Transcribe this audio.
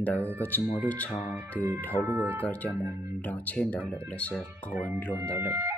Ntawd koj tsis muaj lub tsho twg dhau lub uas koj coj mus nrog tsheb ntawd lawm lossis qaug npluag ntawd lawm.